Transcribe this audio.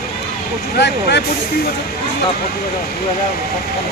প্রায় 25-30 বছর, 25 বছর।